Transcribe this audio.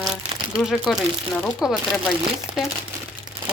Дуже корисно. Рукола треба їсти.